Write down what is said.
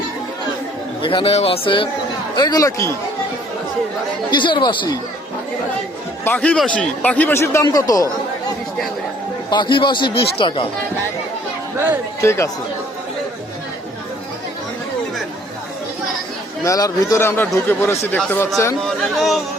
এখানেও আছে। এগুলো কি? কিসের বাঁশি? পাখি বাঁশি। পাখি বাঁশির দাম কত? পাখি বাঁশি 20 টাকা। ঠিক আছে। মেলার ভিতরে আমরা ঢুকে পড়েছি, দেখতে পাচ্ছেন।